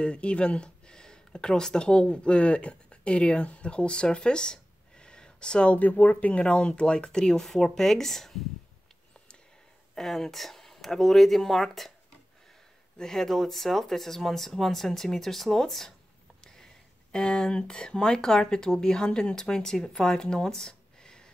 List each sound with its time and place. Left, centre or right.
0.0 s speech: left
5.8 s speech: left; by 8.5 s centre
9.9 s speech: centre
12.9 s speech: centre
17.1 s speech: centre